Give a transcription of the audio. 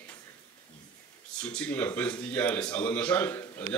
Суцільна бездіяльність, але, на жаль, я.